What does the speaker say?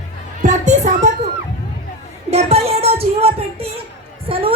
ప్రతి సభకు 77వ జీవో పెట్టి సెలవు.